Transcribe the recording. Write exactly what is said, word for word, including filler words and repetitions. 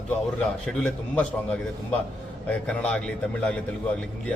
ಅವರ ಶೆಡ್ಯೂಲೇ ತುಂಬ ಸ್ಟ್ರಾಂಗ್ ಆಗಿದೆ. ತುಂಬ ಕನ್ನಡ ಆಗಲಿ, ತಮಿಳ್ ಆಗಲಿ, ತೆಲುಗು ಆಗಲಿ, ಹಿಂದಿ.